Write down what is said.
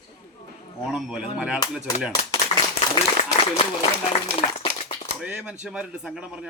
ഓണം പോലെ. അത് മലയാളത്തിലെ ചൊല്ലാണ്. അത് ആ ചൊല്ല് വെറുതെ ഉണ്ടാകുന്നില്ല. കുറേ മനുഷ്യന്മാരുണ്ട് സങ്കടം പറഞ്ഞ.